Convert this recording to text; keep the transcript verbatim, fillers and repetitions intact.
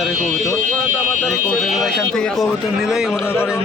কবুতর, এই কবুতরগুলো এখান থেকে কবুতর নিলেই মনে করেন।